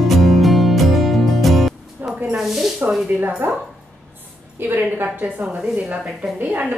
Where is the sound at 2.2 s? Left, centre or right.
Centre.